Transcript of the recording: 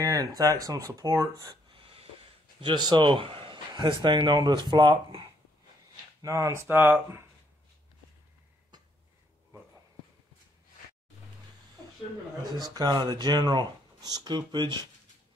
Here and tack some supports just so this thing don't just flop non-stop. This is kind of the general scoopage.